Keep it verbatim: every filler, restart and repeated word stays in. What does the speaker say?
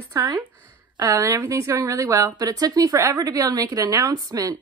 Time, um, and everything's going really well, but it took me forever to be able to make an announcement.